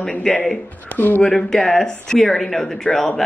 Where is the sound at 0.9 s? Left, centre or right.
Left.